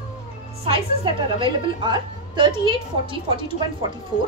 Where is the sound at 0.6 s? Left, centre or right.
Right.